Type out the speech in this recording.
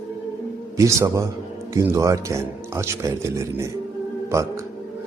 Bir sabah gün doğarken aç perdelerini, bak.